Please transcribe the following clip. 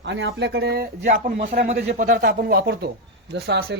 आणि आपल्याकडे जे आपण मसाल्यामध्ये जे पदार्थ आपण वापरतो, जसं असेल.